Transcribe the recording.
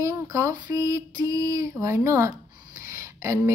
Coffee, tea, why not? And